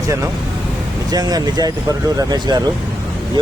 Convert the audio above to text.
నిజంగా నిజాయితీపరుడు రమేష్ గారు.